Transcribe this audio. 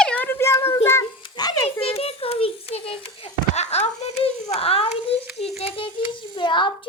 Geliyorum yanınıza. Neredesiniz? Ne komiksiniz. Ablanız mı, abiniz mi, dedeniz mi, amca?